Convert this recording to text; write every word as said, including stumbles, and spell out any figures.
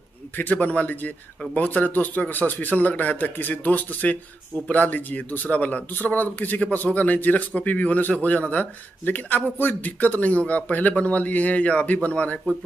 फिर से बनवा लीजिए। अगर बहुत सारे दोस्तों का सस्पिशन लग रहा है तो किसी दोस्त से उपरा लीजिए दूसरा वाला। दूसरा वाला तो किसी के पास होगा नहीं, जीरोक्स कॉपी भी होने से हो जाना था, लेकिन आपको कोई दिक्कत नहीं होगा। पहले बनवा लिए हैं या अभी बनवा रहे हैं, कोई।